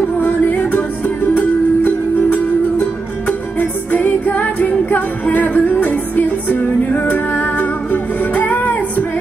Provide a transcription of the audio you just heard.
Wanted was you. Let's take a drink of heaven, let's get turned around. Let's